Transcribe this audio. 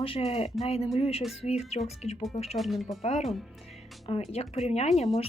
Може, навіть намалюю щось в своїх трьох скетчбуках чорним папером. Як порівняння, можна.